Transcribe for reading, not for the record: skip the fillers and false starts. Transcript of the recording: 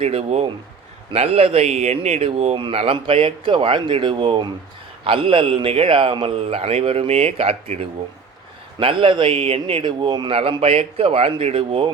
நல்லதை எண்ணிடுவோம், நலம் பயக்க வாழ்ந்திடுவோம், அல்லல் நிகழாமல் அனைவருமே காத்திடுவோம். நல்லதை எண்ணிடுவோம், நலம் பயக்க வாழ்ந்திடுவோம்.